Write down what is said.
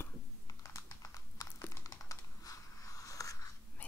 Mais